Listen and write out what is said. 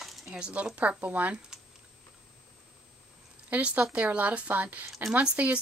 Here's a little purple one. I just thought they were a lot of fun. And once they use